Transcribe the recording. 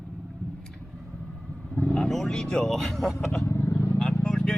안 어울리죠? 안 어울려.